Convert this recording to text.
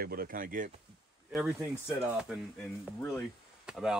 Able to kind of get everything set up and really about.